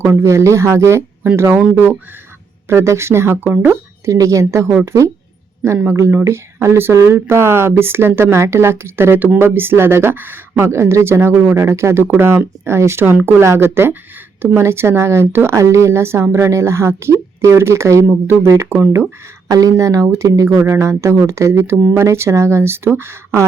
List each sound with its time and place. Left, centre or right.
0.0 s a woman's voice: right
2.6 s a woman's voice: right
5.9 s a woman's voice: right
10.6 s a woman's voice: right
12.0 s a woman's voice: right
15.5 s a woman's voice: right
19.5 s a woman's voice: right